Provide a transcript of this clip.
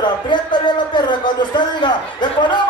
Aprieta bien la pierna cuando usted diga, le ponemos.